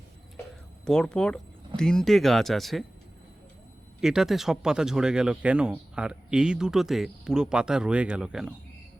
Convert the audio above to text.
পরপর তিনটে গাছ আছে, এটাতে সব পাতা ঝরে গেল কেন, আর এই দুটোতে পুরো পাতা রয়ে গেল কেন?